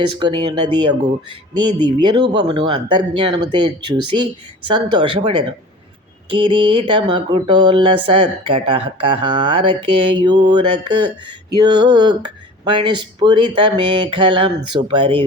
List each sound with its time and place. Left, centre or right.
0.2 s speech: centre
4.7 s speech: centre